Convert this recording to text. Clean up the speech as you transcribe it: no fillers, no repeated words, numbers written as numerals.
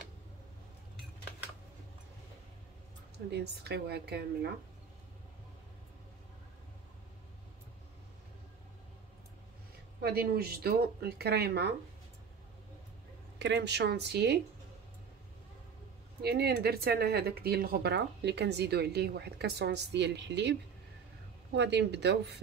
غادي نسقيوها كاملة. غادي نوجدوا الكريمة، crème chantilly. يعني درت أنا هذاك ديال الغبرة اللي كنزيدو عليه واحد كاس ونص ديال الحليب، وغادي نبداو.